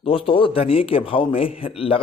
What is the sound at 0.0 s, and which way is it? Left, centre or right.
Speech, left.